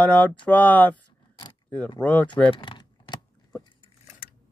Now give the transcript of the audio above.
Gonna drive to the road trip.